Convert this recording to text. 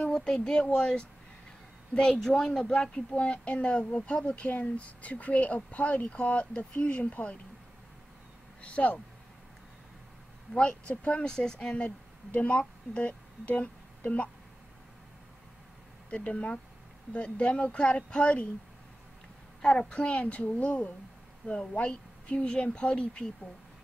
What they did was they joined the black people and the Republicans to create a party called the Fusion Party. So, white supremacists and the Democratic Party had a plan to lure the white Fusion Party people.